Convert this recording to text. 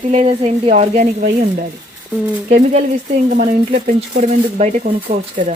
Fertilisers ఏంటి, organic అయి ఉండాలి. కెమికల్ ఇస్తే ఇంకా మనం ఇంట్లో పెంచుకోవడం ఎందుకు, బయట కొనుక్కోవచ్చు కదా.